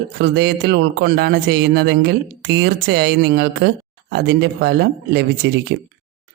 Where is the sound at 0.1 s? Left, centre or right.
Right.